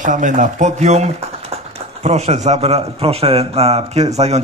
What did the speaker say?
Zapraszamy na podium. Proszę zająć.